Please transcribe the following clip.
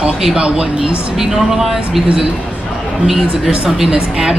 Talking about what needs to be normalized, because it means that there's something that's